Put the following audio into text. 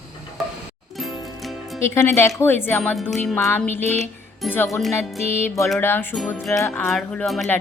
এখানে দেখো, এই যে আমার দুই মা মিলে জগন্নাথ দেব, বলরাম, সুভদ্রা আর হলো আমার।